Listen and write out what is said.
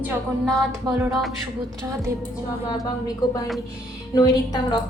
Jagannath Balaram Subhadra Dev বাবাং মৃগবাহিনী নৈরিত্যাং।